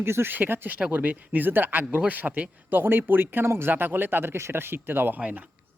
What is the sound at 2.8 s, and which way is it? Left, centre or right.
Speech, right.